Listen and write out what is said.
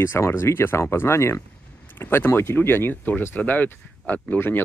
Саморазвития, самопознания. Поэтому эти люди, они тоже страдают уже не